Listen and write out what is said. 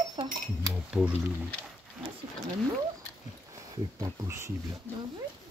Mon pauvre Louis. Ah, c'est quand même lourd. C'est pas possible. Bah oui.